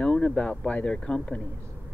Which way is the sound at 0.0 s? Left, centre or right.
Centre.